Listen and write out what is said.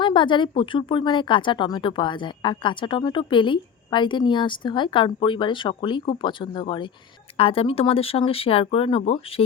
বাজারে প্রচুর পরিমাণে কাঁচা টমেটো পাওয়া যায়, আর কাঁচা টমেটো পেলেই বাড়িতে নিয়ে আসতে হয়, কারণ পরিবারের সকলেই খুব পছন্দ করে। আজ আমি তোমাদের সঙ্গে শেয়ার করে নেব সেই।